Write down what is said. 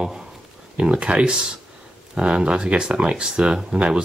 In the case, and I guess that enables